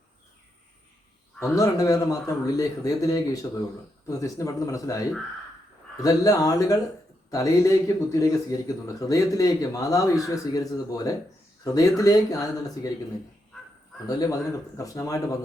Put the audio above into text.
ഒന്നോ രണ്ടോ പേരുടെ മാത്രം ഉള്ളിലേക്ക്, ഹൃദയത്തിലേക്ക് ഈശോ പോയുള്ളൂ. അപ്പോൾ സിസ്റ്ററിന് പെട്ടെന്ന് മനസ്സിലായി, ഇതെല്ലാം ആളുകൾ തലയിലേക്കും ബുദ്ധിയിലേക്കും സ്വീകരിക്കുന്നുള്ളൂ. ഹൃദയത്തിലേക്ക് മാതാവ് ഈശോയെ സ്വീകരിച്ചതുപോലെ ഹൃദയത്തിലേക്ക് ആരും തന്നെ സ്വീകരിക്കുന്നില്ല. അതുകൊണ്ടല്ലേ അതിനെ കർശനമായിട്ട് പറഞ്ഞു.